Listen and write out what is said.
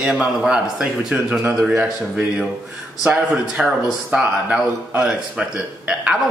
AML Vibes. Thank you for tuning to another reaction video. Sorry for the terrible start. That was unexpected. I don't